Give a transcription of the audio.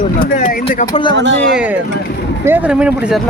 இந்த கப்பல் தான் வந்து பேதுரு மீன் பிடிச்சார்ல.